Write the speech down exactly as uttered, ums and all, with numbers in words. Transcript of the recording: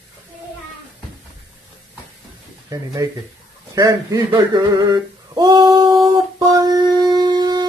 Can he make it? Can he make it? Oh, boy!